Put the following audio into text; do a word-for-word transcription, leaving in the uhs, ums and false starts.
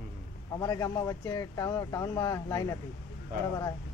અમારા ગામમાં વચ્ચે ટાઉન ટાઉનમાં લાઈન હતી, બરાબર.